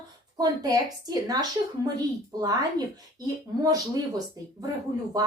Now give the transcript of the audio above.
В контексті наших мрій, планів і можливостей врегулювати.